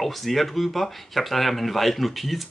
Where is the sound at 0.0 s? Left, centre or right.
Centre.